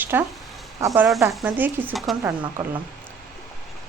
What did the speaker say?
আবারও ঢাকনা দিয়ে কিছুক্ষণ রান্না করলাম।